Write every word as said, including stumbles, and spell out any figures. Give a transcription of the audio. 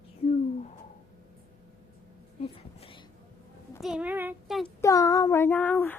Yuh. Neyse.